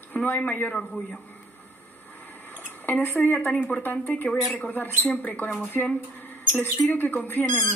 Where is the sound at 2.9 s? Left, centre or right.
Left.